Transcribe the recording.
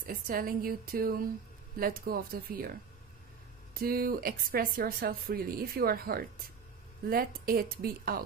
Is telling you to let go of the fear, to express yourself freely. If you are hurt, let it be out.